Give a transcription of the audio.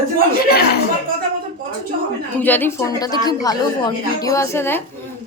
পূজাদির ফোনটাতে কি ভালো ভিডিও আসে দেখ।